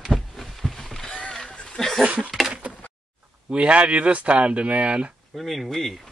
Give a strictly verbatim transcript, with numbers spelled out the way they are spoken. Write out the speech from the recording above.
We have you this time, DeMan. What do you mean we?